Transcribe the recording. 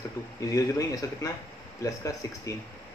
का 2, ये 0 0 ही, ऐसा कितना है प्लस का 16।